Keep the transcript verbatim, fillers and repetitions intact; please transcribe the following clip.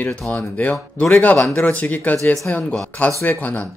더하는데요. 노래가 만들어지기까지의 사연과 가수에 관한